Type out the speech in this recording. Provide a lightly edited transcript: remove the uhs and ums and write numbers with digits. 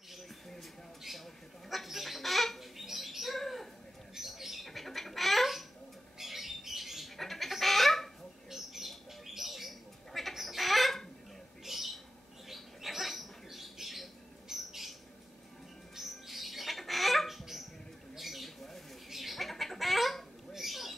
Community College Scholarship honored.